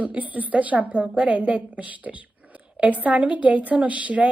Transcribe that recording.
Üst üste şampiyonluklar elde etmiştir. Efsanevi Gaetano Scirea.